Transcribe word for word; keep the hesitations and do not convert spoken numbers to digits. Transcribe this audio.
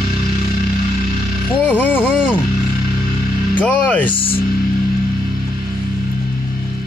Woohoo! Guys!